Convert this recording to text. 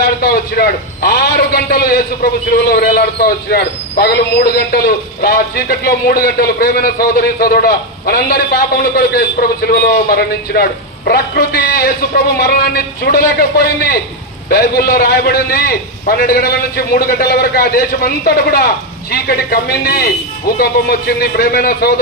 వేలాడుతూ వచ్చినాడు. 6 గంటలు యేసు ప్రభు సిలువలో వేలాడుతూ వచ్చినాడు. పగలు 3 గంటలు, చీకట్లో 3 గంటలు. ప్రేమైన సోదరి సోదరుడా, మనందరి పాపముల కొరకు యేసు ప్రభు సిలువలో మరణించినాడు. ప్రకృతి యేసు ప్రభు మరణాన్ని చూడలేకపోయింది. బైబిల్లో రాయబడింది, 12 గంటల నుంచి 3 గంటల వరకు ఆ దేశం అంతటా కూడా చీకటి కమ్మింది, భూకంపం వచ్చింది. ప్రేమైన సోదరు.